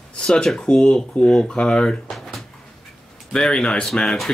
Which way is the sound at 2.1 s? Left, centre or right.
Centre.